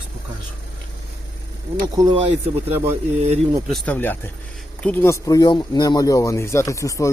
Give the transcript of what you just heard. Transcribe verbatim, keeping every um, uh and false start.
Покажу. Воно коливається, бо треба рівно приставляти. Тут у нас пройом не мальований. Взяти цю стойку.